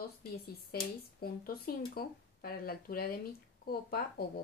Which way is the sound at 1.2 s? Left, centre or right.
Left.